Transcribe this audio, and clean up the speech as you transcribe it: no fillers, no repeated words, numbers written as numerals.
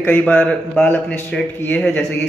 कई बार बाल अपने स्ट्रेट किए हैं, जैसे कि।